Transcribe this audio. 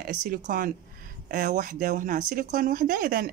سيليكون وحدة وهنا سيليكون وحدة. إذا.